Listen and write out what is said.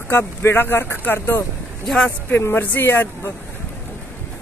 का बेड़ा गर्क कर दो, जहाँ पे मर्जी है।